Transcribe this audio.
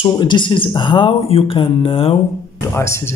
So this is how you can now.